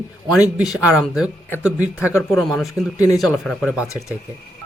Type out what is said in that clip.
অনেক বেশি আরামদায়ক। এত ভিড় থাকার পরও মানুষ কিন্তু ট্রেনেই চলাফেরা করে বাসের চাইতে।